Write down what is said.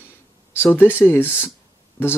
So this is the